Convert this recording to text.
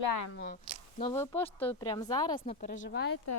Новою поштою прямо зараз, не переживайте.